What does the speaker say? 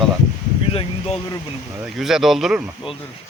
Kalan. 100'e gün doldurur bunu. Yüze doldurur mu? Doldurur.